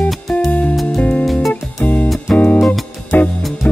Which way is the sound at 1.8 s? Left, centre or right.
Left.